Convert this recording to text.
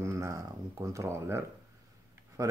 Un controller.